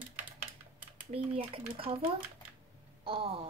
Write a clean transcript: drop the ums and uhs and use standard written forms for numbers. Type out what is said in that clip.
Maybe I could recover. Oh.